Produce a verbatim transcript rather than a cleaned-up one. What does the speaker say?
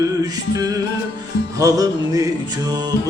Düştü, halım nice olur.